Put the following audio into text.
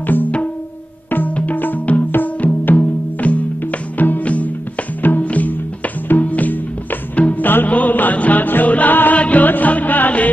तालको माछा छेउ लाग्यो छल्काले।